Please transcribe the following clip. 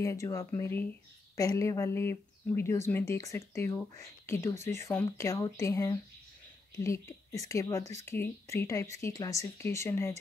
है जो आप मेरी पहले वाले वीडियोस में देख सकते हो कि डोसेज फॉर्म क्या होते हैं। इसके बाद उसकी 3 टाइप्स की क्लासिफिकेशन है।